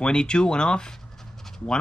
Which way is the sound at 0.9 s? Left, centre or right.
Centre.